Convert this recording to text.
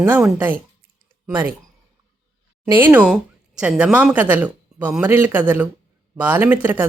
ఉంటాయి. మరి నేను చందమామ కథలు, బొమ్మరిల్లు కథలు, బాలమిత్ర కథలు.